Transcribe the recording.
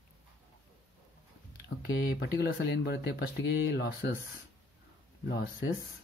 Okay, ಪರ್ಟಿಕ್ಯುಲರ್ಸಲ್ಲಿ ಏನು ಬರುತ್ತೆ? ಫಸ್ಟಿಗೆ ಲಾಸಸ್.